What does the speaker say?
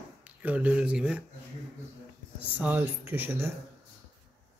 Gördüğünüz gibi sağ üst köşede.